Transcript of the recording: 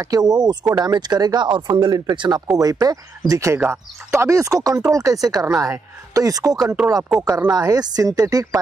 वो उसको डैमेज करेगा और फंगल इन्फेक्शन आपको वहीं पे दिखेगा। तो अभी इसको कंट्रोल कैसे करना है, तो इसको कंट्रोल आपको करना है सिंथेटिक।